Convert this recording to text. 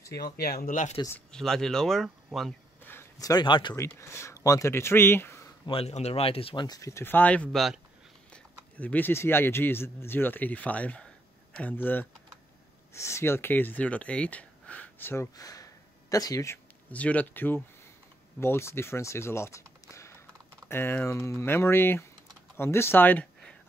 See, yeah, on the left is slightly lower, one. It's very hard to read. 133, while on the right is 155, but the VCCIAG is 0.85 and the CLK is 0.8, so that's huge. 0.2 volts difference is a lot. And memory on this side,